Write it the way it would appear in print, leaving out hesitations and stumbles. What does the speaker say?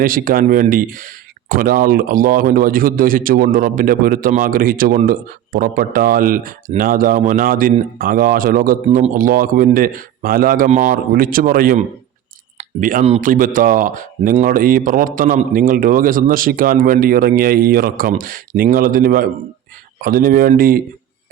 അന്വേഷിക്കാൻ വേണ്ടി ഒരാൾ അള്ളാഹുവിന്റെ വജ്ഹ് ഉദ്ദേശിച്ചുകൊണ്ട് റബ്ബിന്റെ പൊരുത്തം ആഗ്രഹിച്ചുകൊണ്ട് പുറപ്പെട്ടാൽ നാദാ മുനാദിൻ, ആകാശലോകത്തുനിന്നും അള്ളാഹുവിന്റെ മാലാഖമാർ വിളിച്ചു പറയും, ബി അൻ തിബ്ത, നിങ്ങളുടെ ഈ പ്രവർത്തനം, നിങ്ങൾ രോഗിയെ സന്ദർശിക്കാൻ വേണ്ടി ഇറങ്ങിയ ഈ ഇറക്കം, നിങ്ങളതിനു വേണ്ടി.